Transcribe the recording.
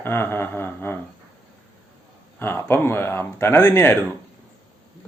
ആ ആ ആ ആ ആ അപ്പം തന്നെ തന്നെയായിരുന്നു.